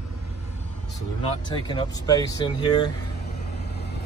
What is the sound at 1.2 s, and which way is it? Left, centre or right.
Speech, centre.